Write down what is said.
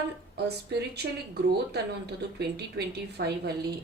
Spiritually growth ಅನ್ನುವಂಥದ್ದು 2025 ಅಲ್ಲಿ.